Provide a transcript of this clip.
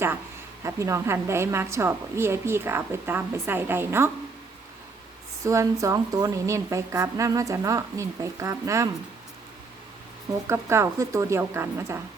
จ้ะถ้าพี่น้องท่านใดมักชอบ VIP ก็เอาไปตามไปใส่ได้เนาะ ส่วนสองตัวนี้เน้นไปกลับน้ำเนาะจ้ะเนาะเน้นไปกลับน้ำ6กับ9คือตัวเดียวกันเนาะจ้ะ